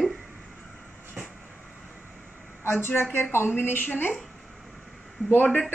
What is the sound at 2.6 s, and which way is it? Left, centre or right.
A woman's voice, left.